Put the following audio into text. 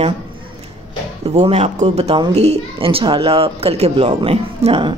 वो मैं आपको बताऊंगी इंशाल्लाह कल के ब्लॉग में। हाँ।